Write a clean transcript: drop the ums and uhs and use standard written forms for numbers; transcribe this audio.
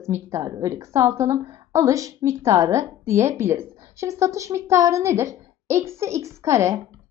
Miktarı öyle kısaltalım. Alış miktarı diyebiliriz. Şimdi satış miktarı nedir? Eksi x kare.